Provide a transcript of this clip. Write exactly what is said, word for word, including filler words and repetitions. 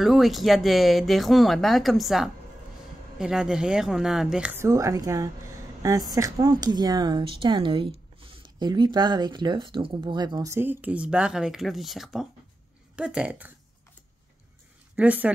L'eau et qu'il y a des, des ronds, eh ben, comme ça. Et là, derrière, on a un berceau avec un, un serpent qui vient jeter un œil. Et lui part avec l'œuf, donc on pourrait penser qu'il se barre avec l'œuf du serpent. Peut-être. Le soleil.